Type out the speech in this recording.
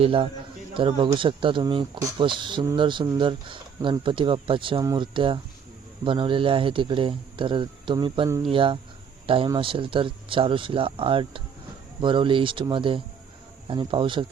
तर बघू शकता तुम्ही, खूपच सुंदर सुंदर गणपती बाप्पाच्या मूर्त्या बनवलेल्या आहेत इकडे. तर तुम्ही पण या, टाईम असेल तर, चारुशिला आर्ट बोरिवली ईस्टमध्ये आणि पाहू शकता.